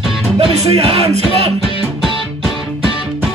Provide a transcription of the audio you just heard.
Let me see your hands, come on.